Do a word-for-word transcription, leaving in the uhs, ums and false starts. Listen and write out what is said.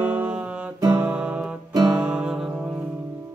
Ta, ta.